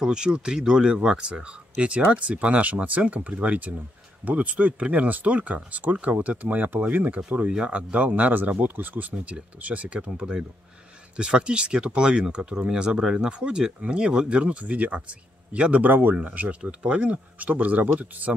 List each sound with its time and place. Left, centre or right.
0.0 s speech: right
7.2 s speech: right
15.8 s speech: right
16.2 s speech: right